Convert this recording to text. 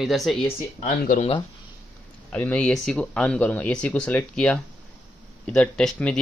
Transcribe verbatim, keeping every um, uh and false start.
इधर से E S C on करूँगा। अभी मैं E S C को ऑन करूँगा। E S C को सेलेक्ट किया, इधर टेस्ट में दिया।